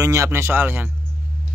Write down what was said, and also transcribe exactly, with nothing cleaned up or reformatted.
Nyiapne soal, Yan.